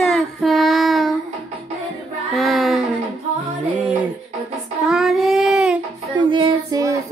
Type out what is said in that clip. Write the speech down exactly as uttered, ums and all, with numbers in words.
Let it ride and party, but this Party, this is.